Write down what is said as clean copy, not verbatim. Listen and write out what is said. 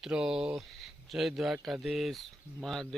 મિત્રો, જય દ્વારકાધીશ, મહાદેવ.